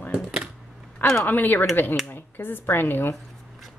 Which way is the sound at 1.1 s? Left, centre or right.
Left.